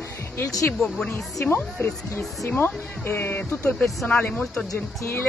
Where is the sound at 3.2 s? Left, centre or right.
Left.